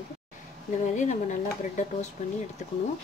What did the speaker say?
இந்த மாதிரி நம்ம நல்லா ப்ரெட்டை டோஸ்ட் பண்ணி எடுத்துக்கணும்.